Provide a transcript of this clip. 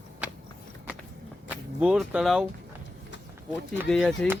બોર તળાવ પહોંચી ગયા છે.